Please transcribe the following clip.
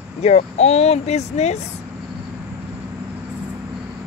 Your own business.